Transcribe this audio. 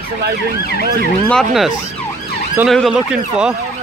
This is madness. Don't know who they're looking for.